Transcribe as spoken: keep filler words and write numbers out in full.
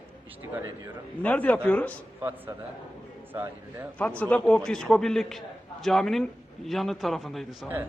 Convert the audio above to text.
iştigal ediyorum. Nerede Fatsa'da, yapıyoruz? Fatsa'da, sahilde. Fatsa'da o Fiskobirlik caminin yanı tarafındaydı sanırım. Evet.